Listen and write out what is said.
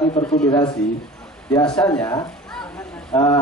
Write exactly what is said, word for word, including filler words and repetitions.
Berkoordinasi, biasanya.